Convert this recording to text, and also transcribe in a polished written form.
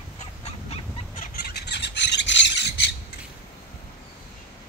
(no speech)